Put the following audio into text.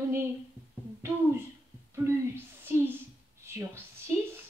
Donner 12 plus 6 sur 6.